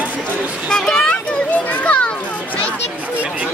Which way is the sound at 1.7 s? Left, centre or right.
Left.